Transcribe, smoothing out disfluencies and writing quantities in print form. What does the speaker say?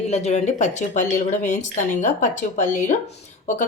ఇలా చూడండి, పచ్చి పల్లీలు కూడా వేయించుతాను. ఇంకా పచ్చి పల్లీలు ఒక